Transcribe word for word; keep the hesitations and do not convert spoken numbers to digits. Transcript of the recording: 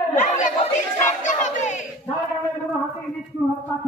ঝাড়গ্রামের কোনো হাতির নিষ্ঠুর হত্যা।